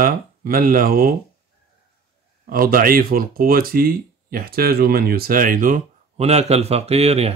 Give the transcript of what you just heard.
من له أو ضعيف القوة يحتاج من يساعده، هناك الفقير.